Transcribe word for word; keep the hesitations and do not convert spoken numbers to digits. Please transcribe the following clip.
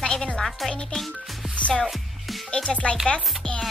Not even locked or anything. So it's just like this, and